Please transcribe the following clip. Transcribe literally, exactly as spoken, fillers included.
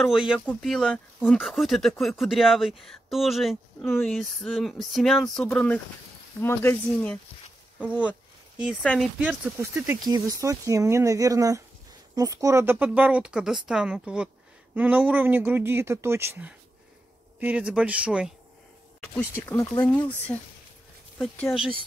Второй я купила, он какой-то такой кудрявый, тоже, ну, из семян, собранных в магазине. Вот. И сами перцы, кусты такие высокие, мне, наверное, ну, скоро до подбородка достанут. Вот. Ну, на уровне груди это точно. Перец большой. Кустик наклонился под тяжестью.